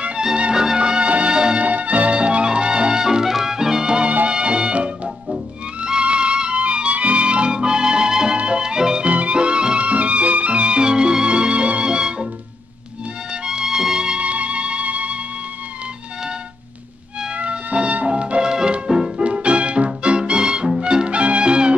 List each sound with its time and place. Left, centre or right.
0.4 s music: centre
1.6 s music: right; by 9.0 s centre
9.0 s music: right
13.3 s music: centre
14.2 s music: right
17.4 s music: right
18.9 s music: centre
19.2 s music: right